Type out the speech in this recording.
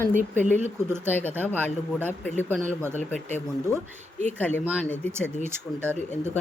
మంది పెళ్ళిళ్ళు కుదురుతాయి కదా, వాళ్ళు కూడా పెళ్లి పనులు మొదలుపెట్టే ముందు ఈ కలిమా అనేది చదివించుకుంటారు. ఎందుకంటే.